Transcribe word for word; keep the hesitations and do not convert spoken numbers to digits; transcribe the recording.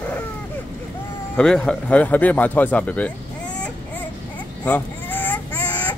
喺邊喺喺喺邊買 toys 啊，B B？嚇？